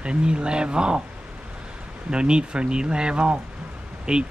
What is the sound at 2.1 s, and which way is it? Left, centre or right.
Speech, right.